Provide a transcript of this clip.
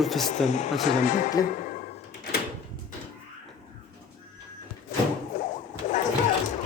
Fıstığım açacağım, bekle.